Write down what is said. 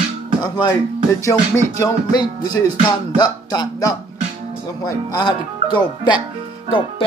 I'm like, it's on me, it's on me. This is time up, time up. I'm like, I had to go back, go back.